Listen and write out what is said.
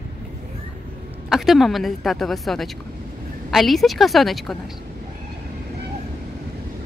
А хто мамине татове сонечко? Алісочка сонечко наш?